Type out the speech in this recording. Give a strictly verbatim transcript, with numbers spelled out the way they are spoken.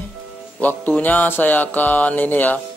Waktunya saya akan ini ya.